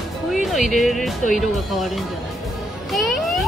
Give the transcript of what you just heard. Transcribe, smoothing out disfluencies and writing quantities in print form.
こういうの入れると色が変わるんじゃない？